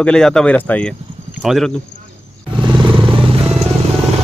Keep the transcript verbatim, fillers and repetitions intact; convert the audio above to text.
के लिए जाता है वही रास्ता ही है, समझ रहे हो तुम।